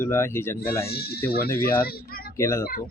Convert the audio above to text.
हे जंगल आहे, इथे वनविहार केला जातो.